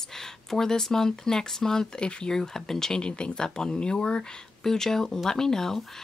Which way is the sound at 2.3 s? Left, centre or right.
Centre.